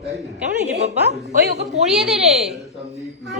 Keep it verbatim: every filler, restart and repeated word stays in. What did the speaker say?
কেমন হয়েছে বাবা? ওই ওকে পরিয়ে দে রে।